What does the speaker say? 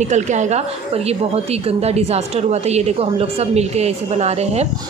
निकल के आएगा। पर ये बहुत ही गंदा डिज़ास्टर हुआ था। ये देखो हम लोग सब मिलके ऐसे बना रहे हैं।